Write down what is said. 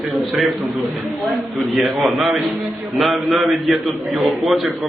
Шрифтом тут є. О, навіть є тут його почерком.